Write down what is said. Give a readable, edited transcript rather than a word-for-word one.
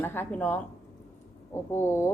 นะคะ พี่น้อง โอ้โห